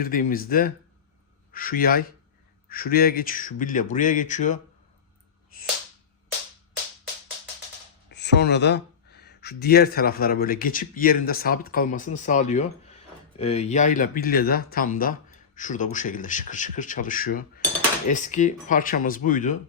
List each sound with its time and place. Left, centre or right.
0.0 s speech: left
8.1 s speech: left